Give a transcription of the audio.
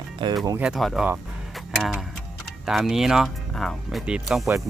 เออผมแค่ถอดออก ตามนี้เนาะอ้าวไม่ติดต้องเปิด